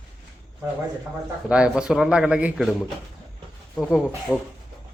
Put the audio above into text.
रायबा सुरा लागला की इकडं मग. हो हो हो.